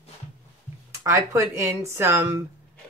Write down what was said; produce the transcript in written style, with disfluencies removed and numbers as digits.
I put in some